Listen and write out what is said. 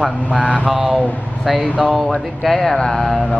Phần mà hồ xây tô hay thiết kế hay là.